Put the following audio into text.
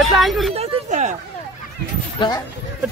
काय?